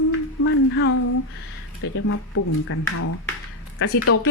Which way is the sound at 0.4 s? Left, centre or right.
Left.